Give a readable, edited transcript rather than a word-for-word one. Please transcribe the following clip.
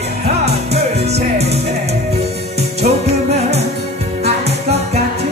하나, 둘, 셋, 넷. 조금은 알 것 같은.